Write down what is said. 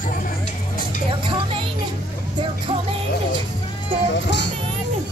They're coming! They're coming! They're coming!